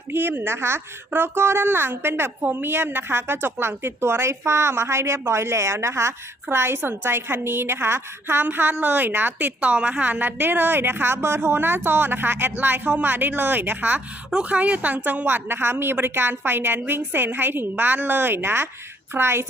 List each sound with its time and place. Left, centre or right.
0.1 s a woman's voice: right